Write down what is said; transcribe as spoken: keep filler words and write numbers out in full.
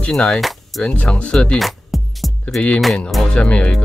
进来原厂设定这个页面，然后下面有一个。